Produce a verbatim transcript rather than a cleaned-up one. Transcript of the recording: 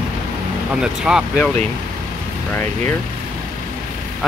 On the top building right here.